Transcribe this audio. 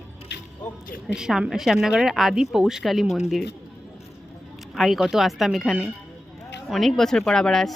শ্যামনগরের আদি পৌষকালী মন্দির। আগে কত আসতাম এখানে, অনেক বছর পর আবার।